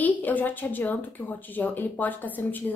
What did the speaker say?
E eu já te adianto que o Hot Gel, ele pode estar sendo utilizado